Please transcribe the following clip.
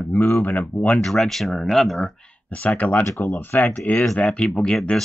move in one direction or another. The psychological effect is that people get this.